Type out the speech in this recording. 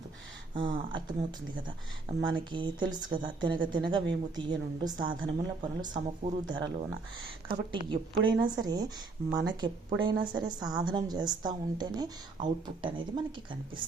అర్థమవుతుంది కదా, మనకి తెలుసు కదా, తినగ తినగ మేము తీయనుండు సాధనముల పనులు సమకూరు ధరలోన. కాబట్టి ఎప్పుడైనా సరే మనకెప్పుడైనా సరే సాధనం చేస్తూ ఉంటేనే అవుట్పుట్ అనేది మనకి కనిపిస్తుంది.